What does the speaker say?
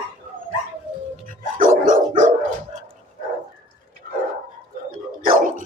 (no speech)